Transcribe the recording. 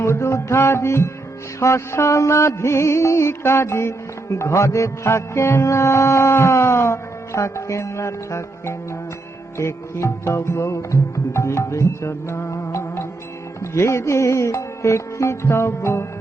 ডমরুধারী শ্মশানাধিকারী ঘরে থাকে না, থাকে না, থাকে না, একই তব বিবেচনা গিরি, একই তব।